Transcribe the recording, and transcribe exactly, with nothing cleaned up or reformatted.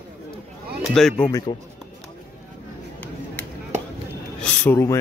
देवभूमि को। शुरू में।